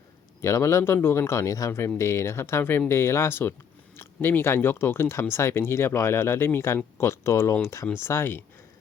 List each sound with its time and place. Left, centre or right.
0.4 s speech: left
7.9 s speech: left